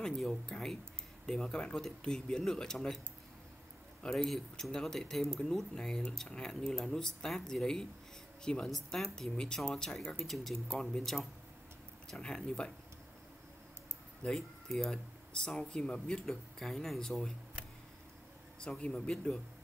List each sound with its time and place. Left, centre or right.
0.0 s speech: centre
4.0 s speech: centre
14.2 s speech: centre
16.3 s speech: centre
18.6 s speech: centre